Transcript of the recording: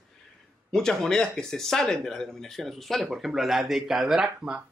Muchas monedas que se salen de las denominaciones usuales, por ejemplo la decadracma